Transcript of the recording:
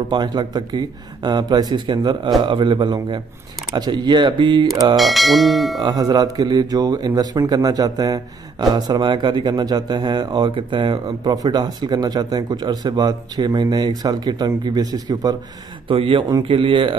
5 लाख तक की प्राइसेस के अंदर अवेलेबल होंगे। अच्छा, ये अभी उन हज़रात के लिए जो इन्वेस्टमेंट करना चाहते हैं, सरमायाकारी करना चाहते हैं और कहते हैं प्रॉफिट हासिल करना चाहते हैं कुछ अरसे बाद, 6 महीने 1 साल के टर्म की बेसिस के ऊपर, तो ये उनके लिए।